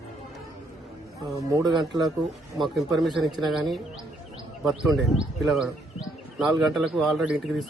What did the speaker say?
3 గంటలకు మాకు ఇన్ఫర్మేషన్ ఇచ్చినా కానీ బతుండే పిల్లగాడు. 4 గంటలకు ఆల్రెడీ ఇంటికి.